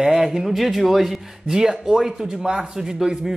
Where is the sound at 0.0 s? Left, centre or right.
Centre.